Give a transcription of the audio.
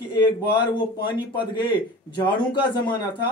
कि एक बार वो पानीपत गए, झाड़ू का जमाना था।